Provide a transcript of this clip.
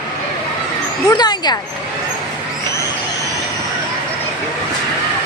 Buradan gel.